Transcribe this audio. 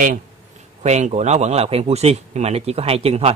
Khoen của nó vẫn là khoen Fuji nhưng mà nó chỉ có hai chân thôi.